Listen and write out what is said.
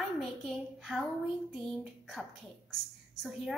I'm making Halloween themed cupcakes. So here